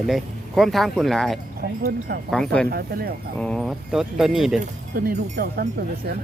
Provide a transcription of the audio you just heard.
เลยโคมทางคุณละไอ้ ของเพิ่นค่ะ ของเพิ่น ขายไปแล้วครับ อ๋อตัวนี้เด้ ตัวนี้ลูกเจ้าสั้นเปิดไปแสน